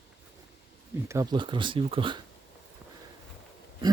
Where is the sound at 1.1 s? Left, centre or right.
Centre.